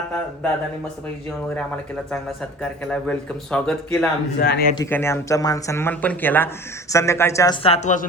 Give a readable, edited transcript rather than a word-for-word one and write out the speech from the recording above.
आता दादाने मस्तपैकी जेवण वगैरे आम्हाला केला, चांगला सत्कार केला, welcome स्वागत केलं आमचं आणि या ठिकाणी आमचा मान सन्मान पण केला. संध्याकाळच्या 7 वाजून.